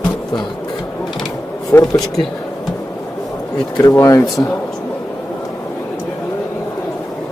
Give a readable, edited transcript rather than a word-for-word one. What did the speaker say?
Так, форточки відкриваються.